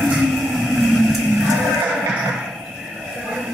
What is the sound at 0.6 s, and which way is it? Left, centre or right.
Cattle, centre.